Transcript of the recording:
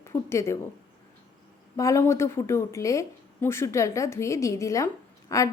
ফুটতে দেব। ভালো মতো ফুটে উঠলে মুসুর ডালটা ধুয়ে দিয়ে দিলাম। আর